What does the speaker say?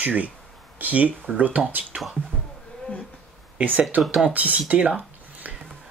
Tu es, qui est l'authentique toi. Et cette authenticité-là,